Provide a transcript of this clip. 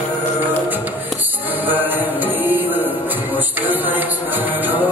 Stand by and leave. Watch the flames burn.